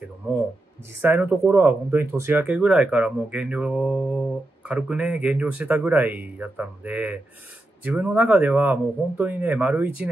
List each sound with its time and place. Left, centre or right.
1.0 s speech: centre